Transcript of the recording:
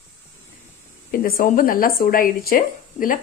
இந்த சோம்பு நல்லா சூடாயிடுச்சு. இதில்